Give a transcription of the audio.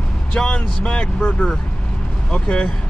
John's Magburger. Okay.